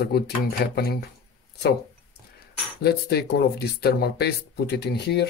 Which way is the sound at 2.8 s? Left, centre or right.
Left.